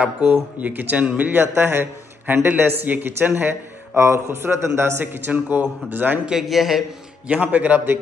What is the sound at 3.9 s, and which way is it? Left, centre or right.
A man's voice, right.